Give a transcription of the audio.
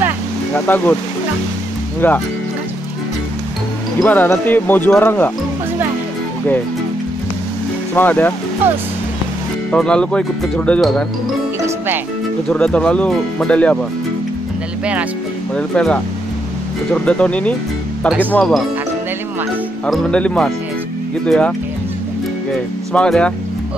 Nggak takut? Nggak. Gimana, nanti mau juara nggak? Oke. Semangat ya. Tahun lalu kau ikut Kejurda juga kan? Ikut, Supaya. Kejurda tahun lalu medali apa? Medali perak, Supaya. Medali perak. Kejurda tahun ini targetmu apa? Harus medali emas. Harus medali emas. Yes. Gitu ya. Yes. Oke, semangat ya.